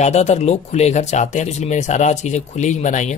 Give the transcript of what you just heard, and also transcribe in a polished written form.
ज़्यादातर लोग खुले घर चाहते हैं, तो इसलिए मैंने सारा चीज़ें खुली ही बनाई हैं।